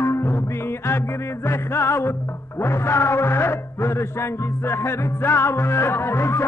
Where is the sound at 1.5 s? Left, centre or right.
Left.